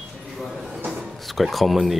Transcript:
It's quite common